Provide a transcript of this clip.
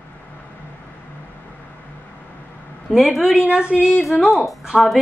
ネブリナシリーズの壁。